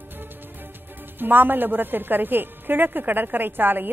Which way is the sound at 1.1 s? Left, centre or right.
Right.